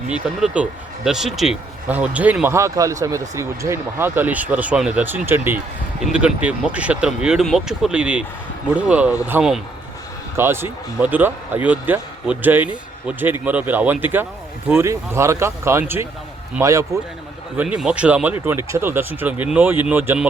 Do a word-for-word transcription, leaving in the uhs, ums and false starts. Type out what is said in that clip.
మీ కన్నులతో దర్శించి ఆ ఉజ్జయిని మహాకాళి సమేత శ్రీ ఉజ్జయిని మహాకాళేశ్వర స్వామిని దర్శించండి. ఎందుకంటే మోక్షక్షేత్రం ఏడు మోక్షపూర్లు, ఇది మూడవ ధామం. కాశీ, మధుర, అయోధ్య, ఉజ్జయిని, ఉజ్జయినికి మరో పేరు అవంతిక, భూరి, ద్వారక, కాంచి, మాయాపూర్, ఇవన్నీ మోక్షధామాలు. ఇటువంటి క్షేత్రాలు దర్శించడం ఎన్నో ఎన్నో జన్మ.